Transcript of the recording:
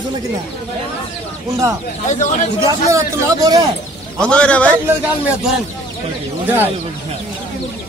নাকি না কোনটা যদি আপনার না পড়ে কত করে ভাই? আপনার গাল মেয়ে ধরেন।